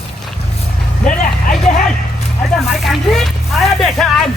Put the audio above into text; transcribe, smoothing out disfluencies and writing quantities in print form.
લે લે, આઈ જા હેલ. આઈ જા મારી કાંગરી. આયા બેઠા આ.